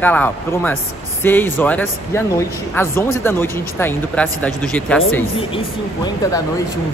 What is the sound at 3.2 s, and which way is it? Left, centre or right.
Speech, centre.